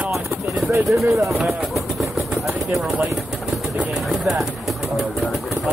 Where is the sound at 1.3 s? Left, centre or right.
Centre.